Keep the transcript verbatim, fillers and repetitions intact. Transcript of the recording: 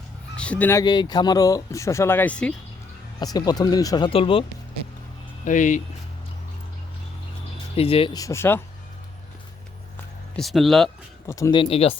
কিছুদিন আগে এই খামারও শশা লাগাইছি, আজকে প্রথম দিন শশা তুলব। এই এই যে শশা, বিসমিল্লাহ, প্রথম দিন এই গাছ।